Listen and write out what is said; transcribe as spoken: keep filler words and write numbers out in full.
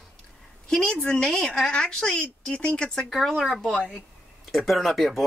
He needs a name. Uh, actually, do you think it's a girl or a boy? It better not be a boy.